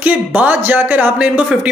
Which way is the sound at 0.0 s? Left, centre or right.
Right.